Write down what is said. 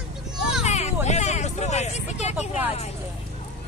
Олег, Олег, Потом поплачете.